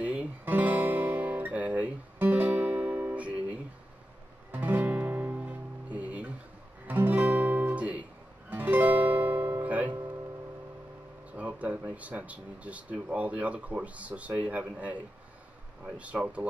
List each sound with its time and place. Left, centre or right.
0.0 s guitar: centre
4.5 s music: right
6.9 s guitar: right
11.3 s speech: centre
15.8 s speech: centre